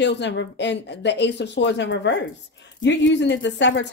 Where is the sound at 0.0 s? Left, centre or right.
Left.